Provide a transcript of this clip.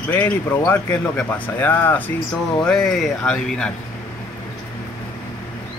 Ver y probar qué es lo que pasa. Ya así todo es adivinar.